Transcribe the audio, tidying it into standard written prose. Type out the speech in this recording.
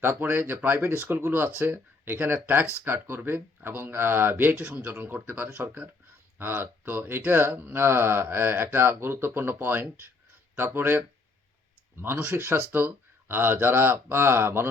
তারপরে যে প্রাইভেট স্কুলগুলো আছে এখানে ট্যাক্স কাট করবে এবং ভিএটি সংযোজন করতে পারে সরকার। তো এটা একটা গুরুত্বপূর্ণ পয়েন্ট। তারপরে মানসিক স্বাস্থ্য, যারা।